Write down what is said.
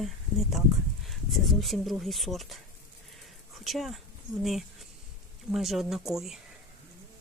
Не так. Це зовсім другий сорт. Хоча вони майже однакові.